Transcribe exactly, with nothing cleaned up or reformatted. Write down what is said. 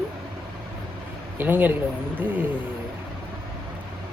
இளைஞர்களை வந்து.